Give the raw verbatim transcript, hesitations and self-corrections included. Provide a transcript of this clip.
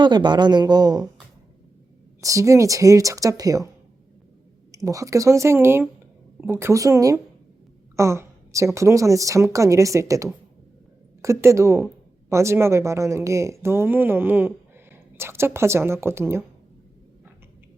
말하는 거 지금이 제일 착잡해요. 뭐 학교 선생님, 뭐 교수님, 아, 제가 부동산에서 잠깐 일했을 때도 그때도 마지막을 말하는 게 너무너무 착잡하지 않았거든요.